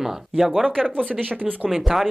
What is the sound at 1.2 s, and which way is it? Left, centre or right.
Speech, right.